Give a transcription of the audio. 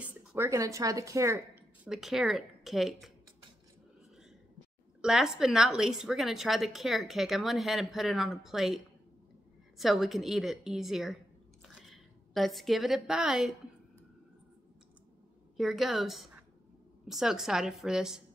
We're going to try the carrot cake. Last but not least, we're going to try the carrot cake. I went ahead and put it on a plate so we can eat it easier. Let's give it a bite. Here goes. I'm so excited for this.